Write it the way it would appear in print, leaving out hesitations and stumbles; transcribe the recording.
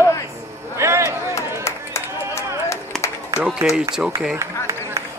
It's okay, it's okay.